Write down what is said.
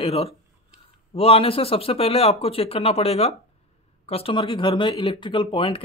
Error. वो आने से सबसे पहले आपको चेक करना पड़ेगा कस्टमर के घर में इलेक्ट्रिकल पॉइंट।